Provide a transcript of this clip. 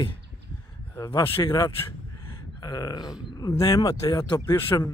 Vaši igrači, nemate, ja to pišem.